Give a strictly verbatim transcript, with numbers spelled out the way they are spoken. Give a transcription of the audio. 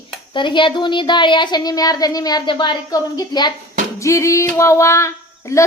तर ह्या दोन्ही डाळी अशा निम्या अर्ध्या निम्या अर्ध्या बारीक करून घेतल्यात. जिरी, ओवा.